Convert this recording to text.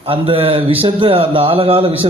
அந்த விஷத்தை, அந்த ஆலகால விஷ.